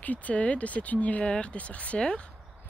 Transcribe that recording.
Discuter de cet univers des sorcières.